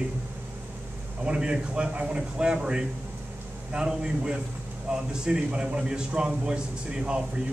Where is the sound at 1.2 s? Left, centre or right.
Centre.